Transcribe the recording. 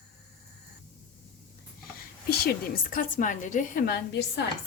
Pişirdiğimiz katmerleri hemen bir servis